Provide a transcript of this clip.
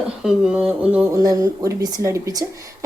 ഒരു വിസിലടിപ്പിച്ച്.